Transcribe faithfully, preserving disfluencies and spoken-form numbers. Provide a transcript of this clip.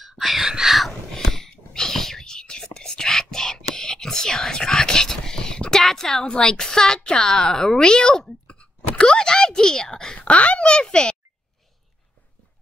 I don't know. Maybe we can just distract him and steal his rocket. That sounds like such a real good idea. I'm with it.